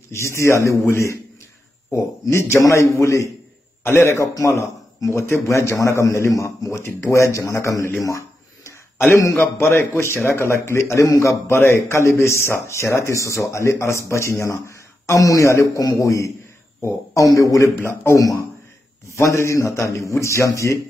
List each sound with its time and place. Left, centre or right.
0.1 s a man's voice: left
8.0 s a sound: left
9.4 s speech: left
11.5 s a man's voice: left
19.1 s a man's voice: left